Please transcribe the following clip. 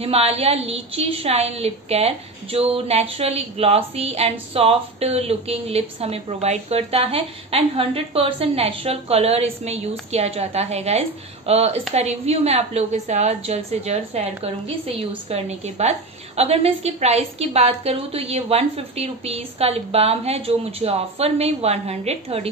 Himalaya लीची shine lip care, जो naturally glossy and soft looking lips हमें provide करता है and 100% natural colour इसमें यूज़ किया जाता है गाइज। इसका रिव्यू मैं आप लोगों के साथ जल्द से जल्द शेयर करूंगी इसे यूज़ करने के बाद। अगर मैं इसकी प्राइस की बात करूं तो ये 150 रुपीज़ का लिप बाम है जो मुझे ऑफर में 135